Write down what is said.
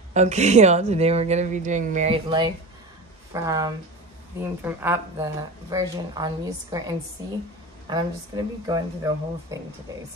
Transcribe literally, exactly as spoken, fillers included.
Okay, y'all, today we're gonna be doing Married Life from Theme from Up, the version on MuseScore in C, and I'm just gonna be going through the whole thing today.